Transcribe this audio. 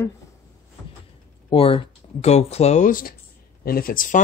Or go closed, and if it's fine.